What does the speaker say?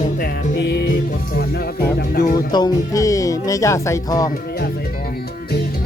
ตั้งแต่ปีก่อนๆนะครับ ครับ ที่ดังๆ อยู่ตรงที่แม่ย่าไซทอง แม่ย่าไซทอง